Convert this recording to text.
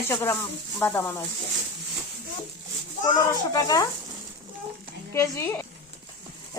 200 গ্রাম বাদাম আনা হয়েছে। 1500 টাকা কেজি।